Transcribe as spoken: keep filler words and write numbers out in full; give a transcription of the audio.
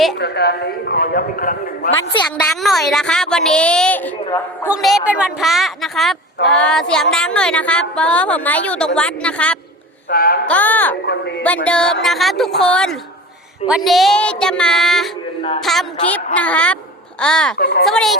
ประการนี้ขอย้ำอีกครั้งหนึ่งว่า มันเสียงดังหน่อยนะครับ วันนี้ พรุ่งนี้เป็นวันพระนะครับเอ่อเสียงดังหน่อยนะครับเพราะผมมาอยู่ตรงวัดนะครับ ก็เหมือนเดิมนะครับทุกคน วันนี้จะมา ทำคลิปนะครับเออสวัสดี